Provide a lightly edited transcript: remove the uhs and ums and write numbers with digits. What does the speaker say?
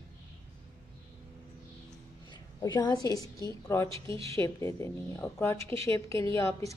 और यहाँ से इसकी क्रॉच की शेप दे देनी है। और क्रॉच की शेप के लिए आप इस